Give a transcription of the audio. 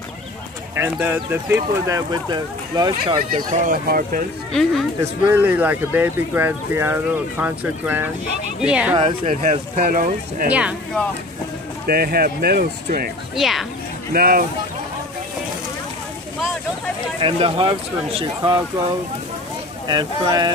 And the people that with the large harp, they're called a harpist. It's really like a baby grand piano, a concert grand, because it has pedals and they have metal strings. Now, and the harps from Chicago and France.